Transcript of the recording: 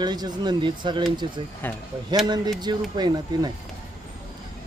सगळ्यांचेच नंदीत, सगळ्यांचेच आहे. पण ह्या नंदीत जे रूप आहे ना, ते नाही.